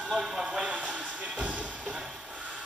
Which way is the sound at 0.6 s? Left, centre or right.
Right.